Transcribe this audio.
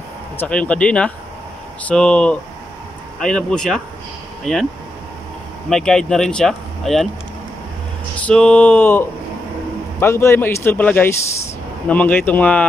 At saka yung kadena. So, ayan na po siya. Ayan. May guide na rin siya. Ayan. So, bago pa tayo mag-install pala guys ng mga itong mga